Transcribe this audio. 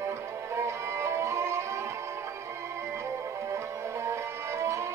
(no speech)